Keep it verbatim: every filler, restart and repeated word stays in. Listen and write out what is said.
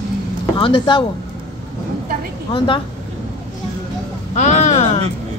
¿A dónde está vos? ¿A dónde está? Ah.